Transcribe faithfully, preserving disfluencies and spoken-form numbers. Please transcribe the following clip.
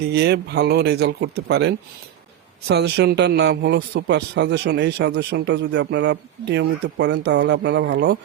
দিয়ে ভালো রেজাল্ট করতে পারেন। সাজেশনটার নাম হলো সুপার সাজেশন। এই সাজেশনটা যদি আপনারা নিয়মিত পড়েন, তাহলে আপনারা ভালো।